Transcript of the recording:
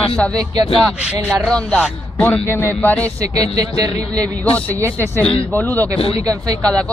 Sabés que acá en la ronda, porque me parece que este es terrible bigote y este es el boludo que publica en Face cada cosa.